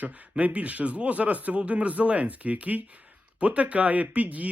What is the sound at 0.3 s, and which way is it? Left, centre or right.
Speech, right.